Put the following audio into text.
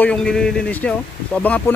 Yung nililinis niya oh. So abangan po.